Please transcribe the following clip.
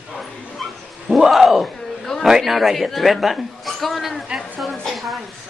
Whoa! All right, now do I hit the red button? Just go in and tell them say hi.